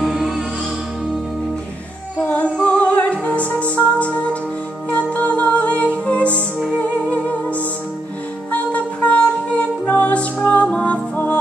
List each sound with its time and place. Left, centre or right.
0.0 s music: centre
2.1 s music: left